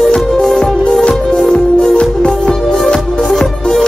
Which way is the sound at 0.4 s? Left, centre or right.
Centre.